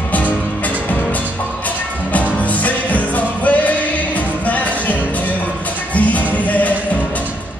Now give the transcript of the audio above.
They say there's always magic in the air.